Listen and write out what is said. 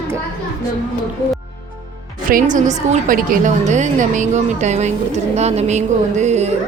Friends வந்து school படிக்கையில் வந்து இந்த மேங்கோ மிட்டாய் வாங்கி கொடுத்துருந்தா அந்த மேங்கோ வந்து.